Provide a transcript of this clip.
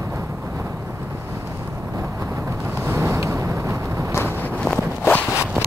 (no speech)